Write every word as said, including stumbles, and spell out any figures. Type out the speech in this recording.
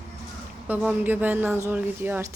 Babam göbeğinden zor gidiyor artık.